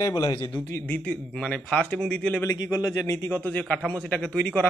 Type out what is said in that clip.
বলা হয়েছে দ্বিতীয় মানে ফার্স্ট এবং দ্বিতীয় লেভেলে কী করলো যে নীতিগত যে কাঠামো সেটাকে তৈরি করা।